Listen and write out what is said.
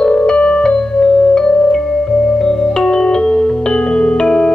(no speech)